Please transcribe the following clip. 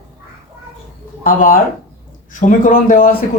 আবার সমীকরণ দেওয়া আছে।